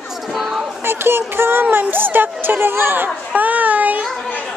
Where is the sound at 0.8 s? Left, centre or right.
Right.